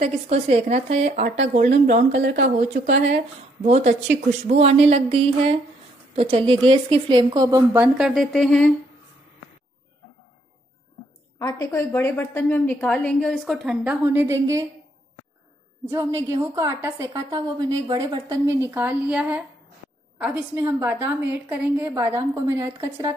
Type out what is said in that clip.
तक इसको सेकना था। ये आटा golden brown colour का हो चुका है, बहुत अच्छी खुशबू आने लग गई है। तो चलिए गैस की फ्लेम को अब हम बंद कर देते हैं। आटे को एक बड़े बर्तन में हम निकाल लेंगे और इसको ठंडा होने देंगे। जो हमने गेहूं का आटा सेका था वो मैंने एक बड़े बर्तन में निकाल लिया है। अब इसमें हम बादाम ऐड करेंगे। बादाम को मैंने अधकचरा